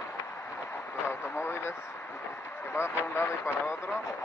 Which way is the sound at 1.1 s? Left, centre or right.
Left.